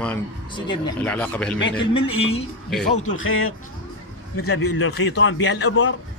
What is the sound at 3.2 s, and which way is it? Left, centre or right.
Speech, left.